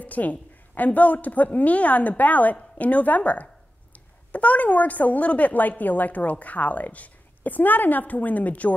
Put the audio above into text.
15th and vote to put me on the ballot in November. The voting works a little bit like the Electoral College. It's not enough to win the majority.